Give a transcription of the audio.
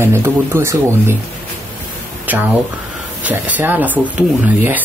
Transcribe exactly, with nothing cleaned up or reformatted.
Dopo due secondi, ciao. Cioè, se ha la fortuna di essere